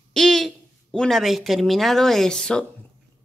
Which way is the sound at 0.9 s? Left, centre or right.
Centre.